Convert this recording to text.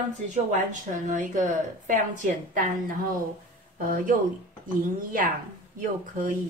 样子就完成了一个非常简单，然后又营养又可以。